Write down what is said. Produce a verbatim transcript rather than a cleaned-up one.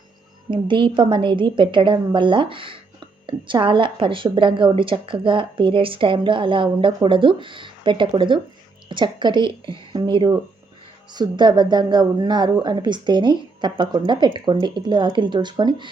దీపం అనేది పెట్టడం వల్ల చాలా పరిశుభ్రంగా ఉండి చక్కగా పీరియడ్స్ టైంలో అలా ఉండకూడదు, పెట్టకూడదు. చక్కటి మీరు శుద్ధబద్ధంగా ఉన్నారు అనిపిస్తేనే తప్పకుండా పెట్టుకోండి. ఇట్లా ఆకిలి తుడుచుకొని.